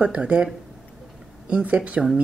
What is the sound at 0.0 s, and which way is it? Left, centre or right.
Speech, right.